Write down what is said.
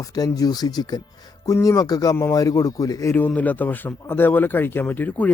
Soft and juicy chicken. കുഞ്ഞു മക്കൾക്ക് അമ്മമാർ കൊടുക്കൂലേ എരിവൊന്നുമില്ലാത്ത ഭക്ഷണം, അതേപോലെ കഴിക്കാൻ പറ്റിയൊരു കുഴി.